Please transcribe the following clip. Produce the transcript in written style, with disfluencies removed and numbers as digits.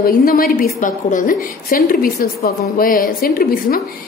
இந்த மாதிரி பீஸ் பார்க்கக்கூடாது, சென்டர் பீசஸ் பார்க்கணும். சென்டர் பீஸ்னா